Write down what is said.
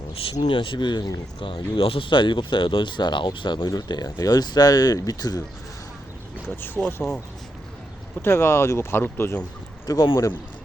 10년, 11년이니까 6살, 7살, 8살, 9살 뭐 이럴 때예요. 그러니까 10살 밑으로. 그러니까 추워서 호텔 가가지고 바로 또 좀 뜨거운 물에.